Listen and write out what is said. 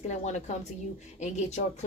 Want to come to you and get your